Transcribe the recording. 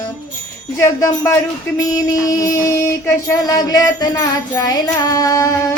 जगदंबा रुक्मिणी कशा लागल्यात नाचायला.